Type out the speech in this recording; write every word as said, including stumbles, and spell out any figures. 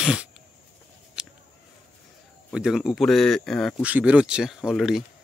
ওই দেখুন উপরে কুশি বেরোচ্ছে অলরেডি।